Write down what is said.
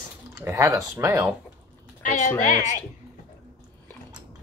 It had a smell. I know nasty. That.